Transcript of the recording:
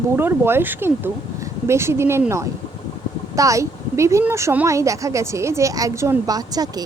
বুড়োর বয়স কিন্তু বেশি দিনের নয়। তাই বিভিন্ন সময় দেখা গেছে যে একজন বাচ্চাকে।